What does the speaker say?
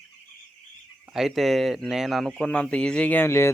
అయితే నేను అనుకున్నంత ఈజీగా ఏం లేదు.